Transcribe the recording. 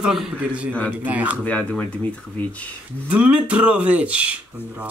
Ook een verkeerde zin, denk ik. Nou ja, goed. Ja, doe maar Dmitrovic. Dmitrovic.